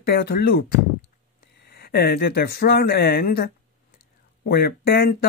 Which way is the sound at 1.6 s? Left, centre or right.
Left.